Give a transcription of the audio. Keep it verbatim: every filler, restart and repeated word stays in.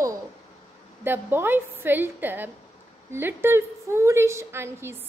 The boy felt a little foolish and he.